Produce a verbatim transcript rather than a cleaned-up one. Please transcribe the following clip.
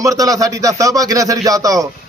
समर्थनासाठी सहभाग घेण्यासाठी जात आहोत.